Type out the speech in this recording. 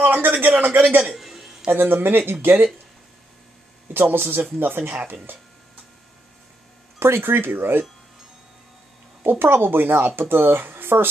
I'm gonna get it, I'm gonna get it. And then the minute you get it, it's almost as if nothing happened. Pretty creepy, right? Well, probably not, but the first